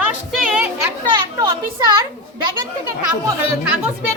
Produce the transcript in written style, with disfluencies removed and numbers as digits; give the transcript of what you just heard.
লাস্টে একটা একটা অফিসার ব্যাগের থেকে কাগজ বের।